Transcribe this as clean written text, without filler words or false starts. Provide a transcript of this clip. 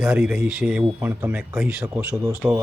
જારી રહી છે એવું પણ તમે કહી શકો છો દોસ્તો.